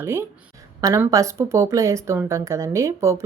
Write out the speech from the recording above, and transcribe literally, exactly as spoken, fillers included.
మనం పసుపు పోపులో వేస్తూ ఉంటాం కదండి, పోపులో.